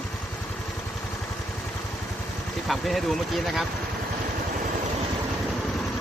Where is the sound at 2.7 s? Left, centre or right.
Centre.